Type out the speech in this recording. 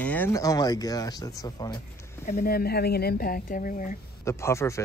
Oh my gosh, that's so funny. Eminem having an impact everywhere. The pufferfish.